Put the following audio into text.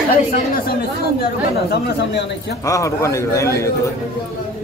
अरे सामने सामने सुन यार, रुको ना, सामने सामने आनै छियै। हाँ हाँ, रुको नहीं, आनि लिअ तुरंत।